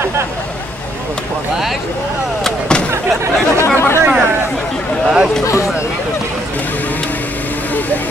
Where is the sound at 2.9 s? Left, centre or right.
Right.